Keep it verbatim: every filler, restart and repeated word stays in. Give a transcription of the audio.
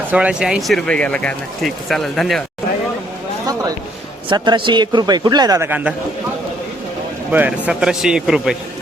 सोळाशे ऐंशी रुपये गेला कांदा. ठीक आहे, चालेल, धन्यवाद. सतराशे एक रुपये. कुठला आहे दादा कांदा? बर, सतराशे एक रुपये.